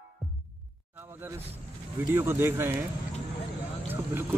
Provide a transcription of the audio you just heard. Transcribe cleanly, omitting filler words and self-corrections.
आप अगर इस वीडियो को देख रहे हैं तो बिल्कुल।